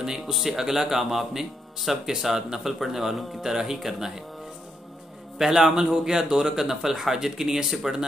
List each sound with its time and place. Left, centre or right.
0.2 s speech: centre
3.3 s speech: centre
5.4 s speech: centre